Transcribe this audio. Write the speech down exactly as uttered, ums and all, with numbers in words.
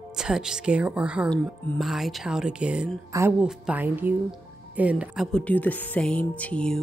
Touch, scare, or harm my child again, I will find you and I will do the same to you.